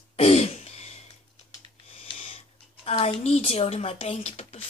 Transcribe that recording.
I need to go to my bank, but